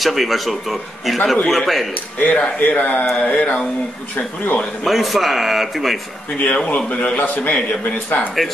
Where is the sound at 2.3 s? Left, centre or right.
Left.